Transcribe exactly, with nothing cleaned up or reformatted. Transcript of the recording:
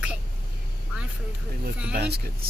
Okay, my favorite They lit the thing baskets.